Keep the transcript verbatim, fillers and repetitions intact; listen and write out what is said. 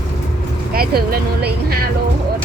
ใกล้ถึงแล้วหนูเหลืออีกห้าโลอด